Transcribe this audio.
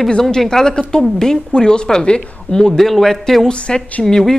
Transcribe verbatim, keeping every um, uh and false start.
Televisão de entrada que eu tô bem curioso para ver. O modelo é T U sete mil e